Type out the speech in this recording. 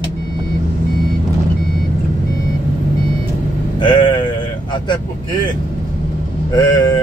Até porque.